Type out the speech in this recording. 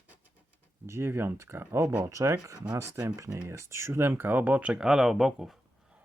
Dziewiątka oboczek. Następnie jest siódemka oboczek, ale oboków.